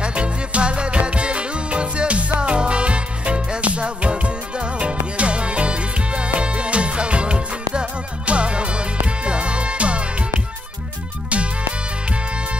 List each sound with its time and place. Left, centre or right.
0.0 s music: right